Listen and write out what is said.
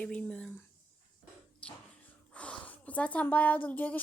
Bilmiyorum. Zaten bayağıdır görüş.